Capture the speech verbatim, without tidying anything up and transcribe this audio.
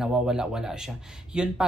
Nawawala-wala siya. Yun pala.